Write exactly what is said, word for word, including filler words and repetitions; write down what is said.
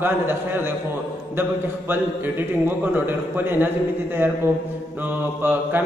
ګانې د خیر دی، خو ده پکې خپل editing وکړو، نو ډېر ښکلی نظم یې ترې تیار کړو. نو په.